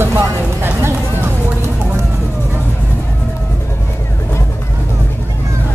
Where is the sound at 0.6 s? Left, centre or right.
Right.